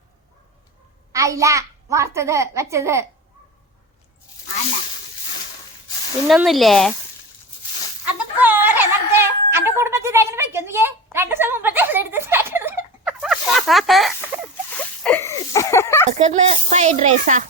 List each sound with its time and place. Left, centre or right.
1.1 s a child's voice: centre
6.2 s speech: centre
8.0 s music: centre
15.0 s a sound: centre
16.1 s speech: right